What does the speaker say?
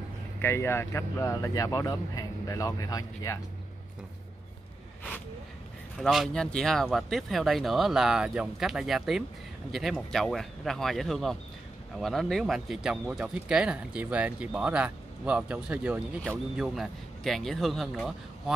Cây cách la da báo đốm hàng Đài Loan này thôi nha anh chị ha. Rồi nha anh chị ha, và tiếp theo đây nữa là dòng cách la da tím. Anh chị thấy một chậu nè, ra hoa dễ thương không? Và nó nếu mà anh chị trồng vô chậu thiết kế nè, anh chị về anh chị bỏ ra vào chậu xơ dừa, những cái chậu vuông vuông nè, càng dễ thương hơn nữa. Hoa.